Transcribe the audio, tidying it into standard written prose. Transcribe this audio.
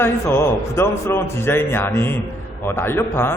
해서 부담스러운 디자인이 아닌 날렵한.